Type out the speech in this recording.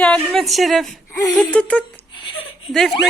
Yardım et Şeref. Tut tut tut. Defne.